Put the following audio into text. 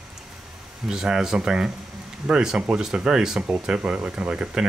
It just has something very simple, just a very simple tip, like kind of like a thinner